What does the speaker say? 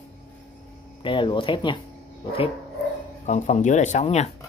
Đây là lụa thép nha, lụa thép. Còn phần dưới là sóng nha.